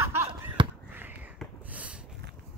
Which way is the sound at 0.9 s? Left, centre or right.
Right.